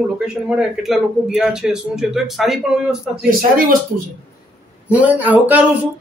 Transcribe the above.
Location મળે, કેટલા લોકો ગયા છે, શું છે, તો એક સારી પણ વ્યવસ્થા થઈ. એ સારી વસ્તુ છે, હું એને આવકારું છું.